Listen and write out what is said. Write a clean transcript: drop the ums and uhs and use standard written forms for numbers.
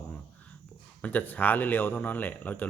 มันจะช้าหรือเร็วเท่านั้นแหละ เราจะ